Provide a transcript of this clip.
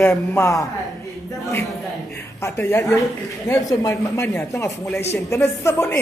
Vraiment. Ata na biso mania ntango afungola chaîne tana s'abonner.